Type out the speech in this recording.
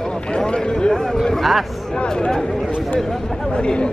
As.